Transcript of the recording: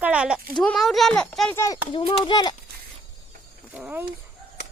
कळालं, zoom out झालं. चल चल, झूम आउट झालं.